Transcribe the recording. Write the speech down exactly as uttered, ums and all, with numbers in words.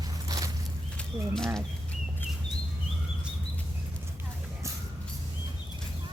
สวยมาก